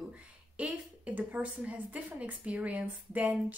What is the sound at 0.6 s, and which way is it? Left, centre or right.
A woman's voice, right.